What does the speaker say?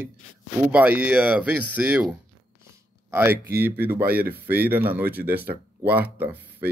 O Bahia venceu a equipe do Bahia de Feira na noite desta quarta-feira.